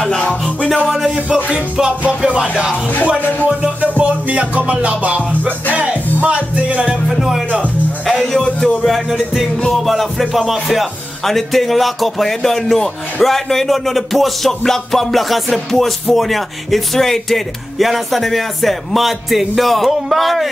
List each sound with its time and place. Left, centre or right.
0.0 s music: centre
0.8 s music: centre
1.1 s music: centre
2.7 s music: left
3.6 s music: right
7.1 s music: centre
8.0 s speech: centre
9.1 s music: centre